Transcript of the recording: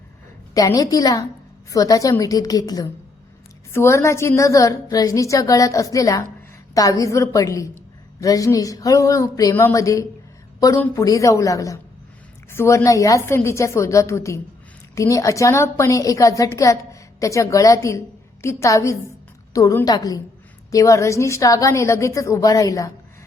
त्याने तिला स्वतःच्या मिठीत घेतलं. सुवर्णाची नजर रजनीशच्या गळ्यात असलेल्या तावीजवर पडली. रजनीश हळूहळू प्रेमामध्ये पडून पुढे जाऊ लागला. सुवर्णा याच संधीच्या शोधात होती. तिने अचानकपणे एका झटक्यात त्याच्या गळ्यातील ती तावीज तोडून टाकली. तेव्हा रजनीश रागाने लगेचच उभा राहिला.